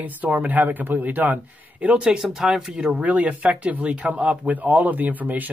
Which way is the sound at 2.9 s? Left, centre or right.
Right.